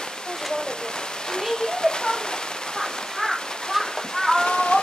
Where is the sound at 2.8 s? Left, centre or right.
Centre.